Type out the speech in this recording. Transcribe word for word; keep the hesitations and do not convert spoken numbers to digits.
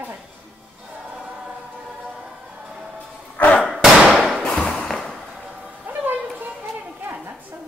Go ahead. I wonder why you can't get it again. That's so